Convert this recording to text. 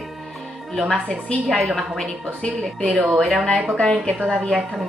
Lo más sencilla y lo más juvenil posible, pero era una época en que todavía esta